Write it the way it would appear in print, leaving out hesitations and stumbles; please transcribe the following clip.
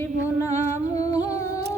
না।